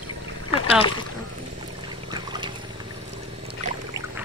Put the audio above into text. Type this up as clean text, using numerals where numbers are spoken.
Natakot ako.